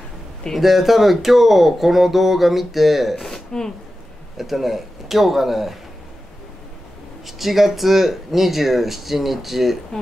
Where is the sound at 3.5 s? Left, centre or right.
Centre.